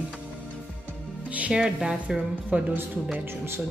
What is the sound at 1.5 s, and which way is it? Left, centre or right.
Speech, centre.